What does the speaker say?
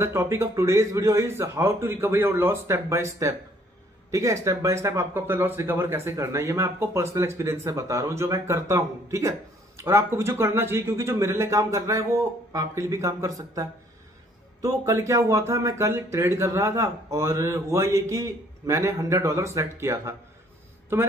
The topic of today's video is how to recover your loss step by step. ठीक है, step by step आपको अपना loss recover कैसे करना है, ये मैं आपको पर्सनल एक्सपीरियंस से बता रहा हूँ जो मैं करता हूँ। ठीक है, और आपको भी जो करना चाहिए, क्योंकि जो मेरे लिए काम कर रहा है वो आपके लिए भी काम कर सकता है। तो कल क्या हुआ था, मैं कल ट्रेड कर रहा था और हुआ ये कि मैंने $100 सेलेक्ट किया था। तो मैंने